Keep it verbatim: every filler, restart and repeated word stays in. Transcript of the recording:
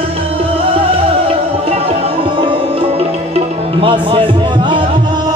ما سید مراد.